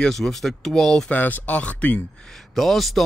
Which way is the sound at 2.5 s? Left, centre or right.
Centre.